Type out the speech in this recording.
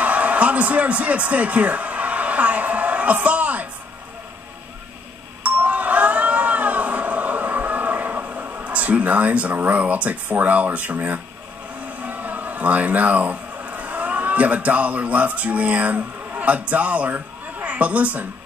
Honda CRZ at stake here. 5. A 5. 2 nines in a row. I'll take $4 from you. I know. You have $1 left, Julianne. $1. Okay. But listen,